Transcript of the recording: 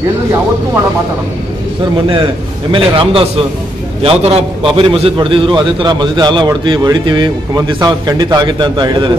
ಎಲ್ಲೂ ಯಾವತ್ತೂ ಮಾತಾಡೋದು. ಸರ್, ಮೊನ್ನೆ MLA Ramdas ಯಾವ ಥರ ಬಾಬರಿ ಮಸ್ಜಿದ್ ಹೊಡೆದಿದ್ರು ಅದೇ ಥರ ಮಸ್ಜಿದ್ ಅಲ್ಲ ಹೊಡಿತೀವಿ, ಒಂದ್ ದಿವಸ ಖಂಡಿತ ಆಗುತ್ತೆ ಅಂತ ಹೇಳಿದ್ದಾರೆ.